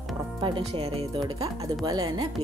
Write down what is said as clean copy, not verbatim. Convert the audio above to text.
ഉറപ്പായിട്ടും ഷെയർ ചെയ്ത് കൊടുക്കുക. അതുപോലെ തന്നെ.